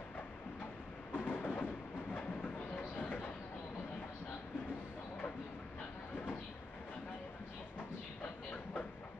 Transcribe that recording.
ご乗車ありがとうございました。まもなく栄町、栄町終点です。